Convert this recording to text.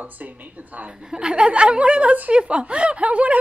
I would say make the time. I'm one of those people. I'm one of